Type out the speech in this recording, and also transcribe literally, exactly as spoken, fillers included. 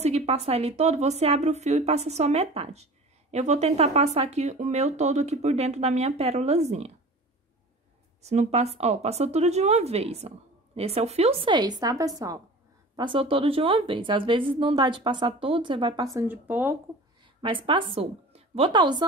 Conseguir passar ele todo, você abre o fio e passa só metade. Eu vou tentar passar aqui o meu todo aqui por dentro da minha pérolazinha. Se não passa, ó, passou tudo de uma vez, ó. Esse é o fio seis, tá, pessoal? Passou todo de uma vez. Às vezes não dá de passar tudo, você vai passando de pouco, mas passou. Vou tá usando